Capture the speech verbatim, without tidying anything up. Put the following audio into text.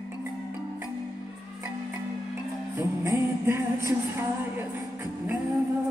The man that you've hired could never.